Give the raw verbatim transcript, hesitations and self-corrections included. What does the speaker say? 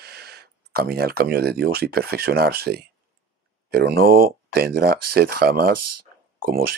Caminar el camino de Dios y perfeccionarse. Pero no tendrá sed jamás, como si